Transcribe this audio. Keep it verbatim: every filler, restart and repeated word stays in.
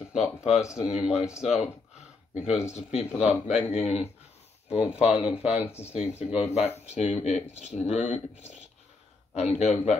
Flop personally myself, because the people are begging for Final Fantasy to go back to its roots and go back.